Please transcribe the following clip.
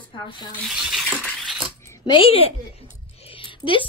Power Stone. Made it. This.